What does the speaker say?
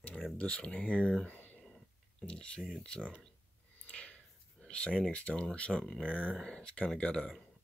I have this one here. You can see it's a sanding stone or something there. It's kind of got a